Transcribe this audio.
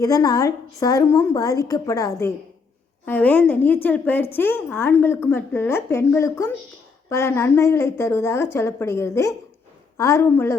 இதனால் சருமம் பாதிக்கப்படாது. ஆகவே இந்த நீச்சல் பயிற்சி ஆண்களுக்கு மட்டுமல்ல, பெண்களுக்கும் பல நன்மைகளை தருவதாக சொல்லப்படுகிறது. ஆர்வமுள்ள.